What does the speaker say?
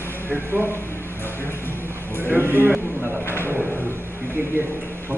됐어? 나갔다고. 이게.